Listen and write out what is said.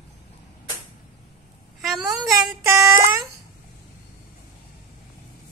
Hamung ganteng.